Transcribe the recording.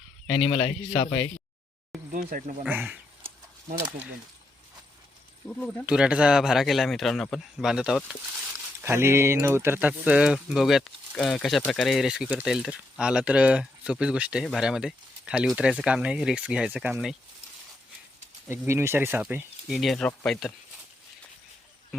Animal आहे, साप आहे. दोन साईडनं बंद, मला तो बंद. तुराटाचा भारा केला आहे मित्रांनो, आपण बांधत आहोत. खाली न उतरताच बघूयात कशा प्रकारे रेस्क्यू करता येईल. तर आला तर सोपीच गोष्ट आहे. भाऱ्यामध्ये खाली उतरायचं काम नाही, रिस्क घ्यायचं काम नाही. एक बिनविषारी साप आहे, इंडियन रॉक पायथन.